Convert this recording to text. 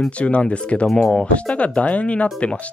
柱なんですけども、下が楕円になってまし